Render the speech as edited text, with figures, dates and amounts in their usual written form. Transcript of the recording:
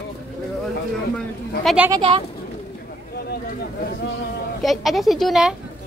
가자, 가자. 아저씨 주네.